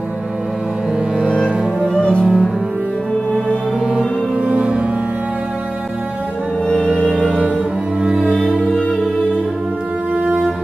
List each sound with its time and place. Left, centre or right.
2.0 s cello: centre
2.2 s cello: centre
4.5 s music: right
6.7 s music: centre
8.0 s music: centre
10.2 s music: right